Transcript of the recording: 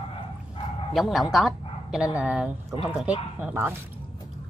Giống nào cũng có hết, cho nên là cũng không cần thiết, bỏ đi.